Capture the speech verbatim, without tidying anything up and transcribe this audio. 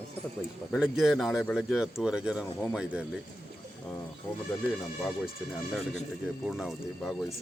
ಬೆಳಗ್ಗೆ ನಾಳೆ ಬೆಳಗ್ಗೆ ಹತ್ತುವರೆಗೆ ನಾನು ಹೋಮ ಇದೆ ಅಲ್ಲಿ. ಆ, ಹೋಮದಲ್ಲಿ ನಾನು ಭಾಗವಹಿಸ್ತೀನಿ. ಹನ್ನೆರಡು ಗಂಟೆಗೆ ಪೂರ್ಣಾಹುತಿ ಭಾಗವಹಿಸಿ.